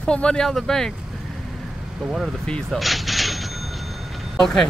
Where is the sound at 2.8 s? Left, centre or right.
Centre.